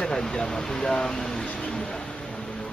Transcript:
가 이제 아마 불량이 싶습니다. 지난번에.